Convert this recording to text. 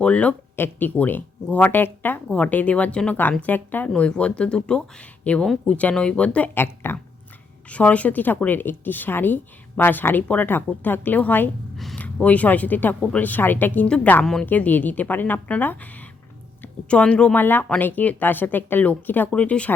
পল্লব একটি করে, ঘট একটা, ঘটে দেওয়ার জন্য গামছা একটা, নৈবেদ্য দুটো এবং কুচা নৈবেদ্য একটা। সরস্বতী ঠাকুরের একটি শাড়ি বা শাড়ি পরা ঠাকুর থাকলেও হয়। ওই সরস্বতী ঠাকুরের শাড়িটা কিন্তু ব্রাহ্মণকে দিয়ে দিতে পারেন আপনারা। চন্দ্রমালা অনেকে তার সাথে একটা লক্ষ্মী ঠাকুরেরও শাড়ি।